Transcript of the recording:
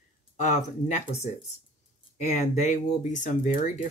of necklaces, and they will be some very different.